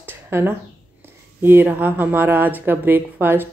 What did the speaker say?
है ना। ये रहा हमारा आज का ब्रेकफास्ट।